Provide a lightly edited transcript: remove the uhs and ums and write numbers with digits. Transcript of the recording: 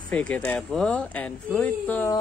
Vegetable and fruit.